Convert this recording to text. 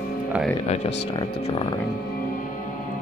I just start the drawing.